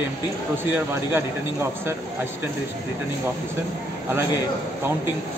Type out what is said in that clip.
ఏంటి, ప్రొసీజర్ వారీగా returning officer, assistant returning officer, అలాగే కౌంటింగ్.